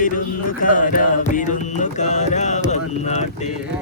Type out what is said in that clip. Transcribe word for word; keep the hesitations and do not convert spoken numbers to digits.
വിരുന്നുകാരാ വിരുന്നുകാരാ വന്നാട്ടെ.